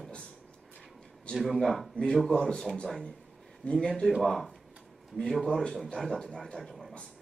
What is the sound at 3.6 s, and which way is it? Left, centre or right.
Speech, left.